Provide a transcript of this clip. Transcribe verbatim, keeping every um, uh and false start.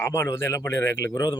ஆமான் வந்து என்ன பண்ணிடுறார், எங்களுக்கு விரோதம்.